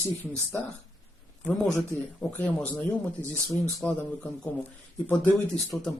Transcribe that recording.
Всіх містах ви можете окремо ознайомитись зі своїм складом виконкому і подивитись, хто там.